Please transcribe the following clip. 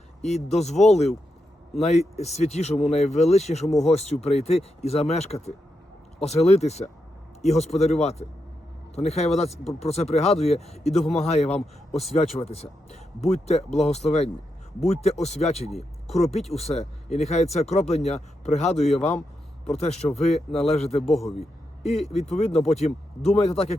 І дозволив найсвятішому, найвеличнішому гостю прийти і замешкати, оселитися і господарювати. То нехай вода про це пригадує і допомагає вам освячуватися. Будьте благословенні, будьте освячені, кропіть усе, і нехай це кроплення пригадує вам про те, що ви належите Богові. І, відповідно, потім думайте так, як